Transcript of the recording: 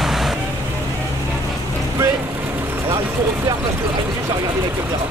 Mais alors il faut refaire parce que Heinrich a regardé la caméra.